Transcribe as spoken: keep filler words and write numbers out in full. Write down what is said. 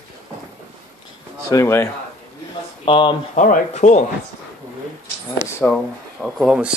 So anyway, um, all right, cool. All right, so Oklahoma City.